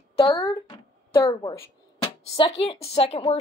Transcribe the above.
Third, third worst. Second, second worst.